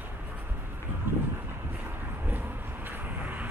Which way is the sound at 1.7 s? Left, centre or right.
Right.